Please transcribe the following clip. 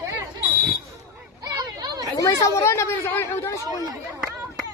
هم يصورونا بيرجعون يعودون يشوفون.